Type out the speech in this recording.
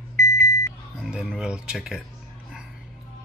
And then we'll check it.